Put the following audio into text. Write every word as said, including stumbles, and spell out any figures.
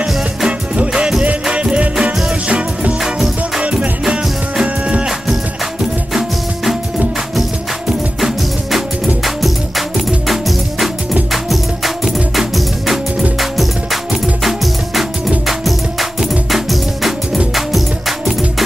ويا لا لا لا لا وشوفوا ضر المحنة.